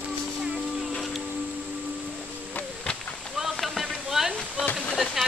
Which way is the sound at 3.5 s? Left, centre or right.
Centre.